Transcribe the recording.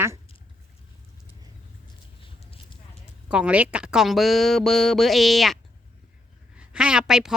กล่องเล็กอะกล่องเบอร์เออะ ให้เอาไปเพ